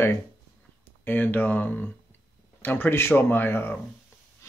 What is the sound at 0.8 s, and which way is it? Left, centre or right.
Speech, left.